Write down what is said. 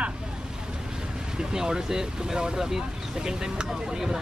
इतने ऑर्डर से तो मेरा ऑर्डर अभी सेकेंड टाइम होने के बाद।